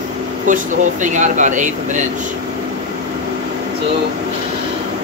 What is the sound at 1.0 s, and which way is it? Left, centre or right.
Speech, right.